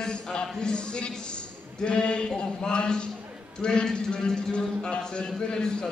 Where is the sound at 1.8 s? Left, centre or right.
Centre.